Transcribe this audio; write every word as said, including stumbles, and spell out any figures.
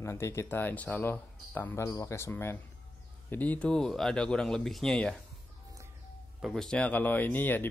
Nanti kita insya Allah tambal pakai semen. Jadi itu ada kurang lebihnya ya. Bagusnya kalau ini ya.